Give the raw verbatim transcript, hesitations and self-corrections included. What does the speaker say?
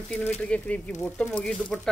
तीन मीटर के करीब की बॉटम होगी, दुपट्टा।